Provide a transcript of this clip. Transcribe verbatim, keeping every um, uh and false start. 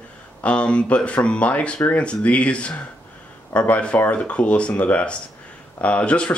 Um, but from my experience, these are by far the coolest and the best. Uh, just for